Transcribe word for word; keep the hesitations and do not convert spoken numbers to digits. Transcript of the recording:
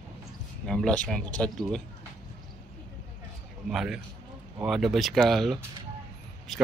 sembilan belas sembilan puluh satu eh. Rumah dia. Oh, ada basikal tu. Basikal.